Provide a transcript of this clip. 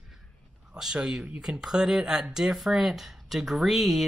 I'll show you. You can put it at different degrees.